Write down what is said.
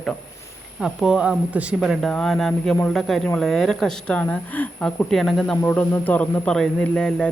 കേട്ടോ. അപ്പോൾ ആ മുത്തശ്ശിയും പറയണ്ട, ആ അനാമിക മോളുടെ കാര്യം വളരെ കഷ്ടമാണ്, ആ കുട്ടിയാണെങ്കിൽ നമ്മളോടൊന്നും തുറന്ന് പറയുന്നില്ല, എല്ലാവരും.